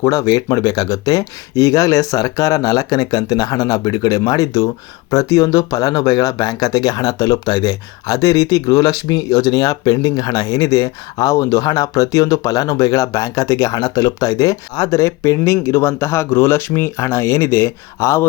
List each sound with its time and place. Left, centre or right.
0.0 s speech: left